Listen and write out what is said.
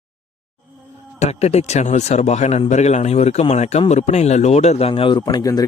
Tractor Tech channel சார்பாக நண்பர்கள் அனைவருக்கும் வணக்கம். விற்பனையில் லோடர் தாங்க விற்பனைக்கு வந்திருக்கு.